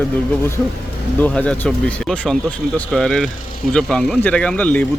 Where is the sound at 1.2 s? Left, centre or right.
Centre.